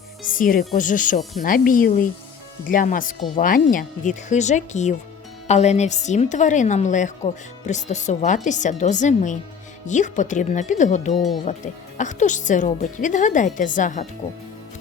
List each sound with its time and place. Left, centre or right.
0.2 s a woman's voice: left